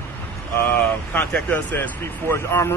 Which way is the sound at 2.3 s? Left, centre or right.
Left.